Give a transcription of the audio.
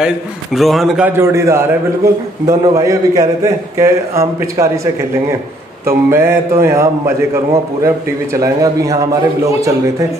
रोहन का जोड़ीदार है बिल्कुल। दोनों भाई अभी कह रहे थे कि हम पिचकारी से खेलेंगे, तो मैं तो यहाँ मजे करूँगा पूरे। अब टीवी चलाएंगे। अभी यहाँ हमारे ब्लॉग चल रहे थे।